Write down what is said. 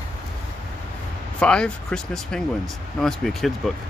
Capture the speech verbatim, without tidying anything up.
Five Christmas Penguins. That must be a kid's book.